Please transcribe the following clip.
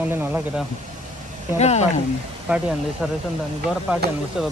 आउँदैन होला केटा। त्यहाँ त पार्टी हान्दैछ रहेछ नि त, अनि गएर पार्टी हान्नुपर्छ।